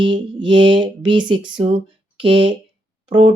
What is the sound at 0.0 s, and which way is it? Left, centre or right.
Speech, centre.